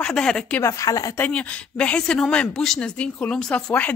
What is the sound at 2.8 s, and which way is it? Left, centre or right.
Speech, centre.